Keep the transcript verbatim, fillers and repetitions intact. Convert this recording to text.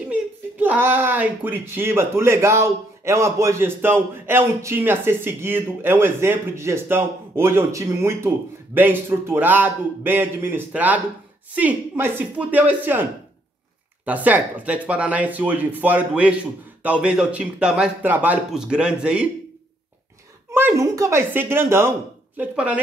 Time lá em Curitiba, tudo legal, é uma boa gestão, é um time a ser seguido, é um exemplo de gestão. Hoje é um time muito bem estruturado, bem administrado. Sim, mas se fudeu esse ano. Tá certo? O Atlético Paranaense hoje, fora do eixo, talvez é o time que dá mais trabalho pros grandes aí, mas nunca vai ser grandão. O Atlético Paranaense